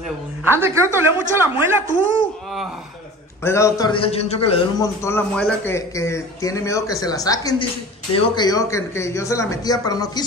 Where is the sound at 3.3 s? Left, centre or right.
Centre.